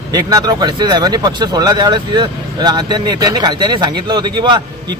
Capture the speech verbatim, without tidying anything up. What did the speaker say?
एकनाथराव खडसे साहेबांनी पक्ष सोडला त्यावेळेस तिथं, अं, त्यांनी त्यांनी खालच्यांनी सांगितलं होतं की बा.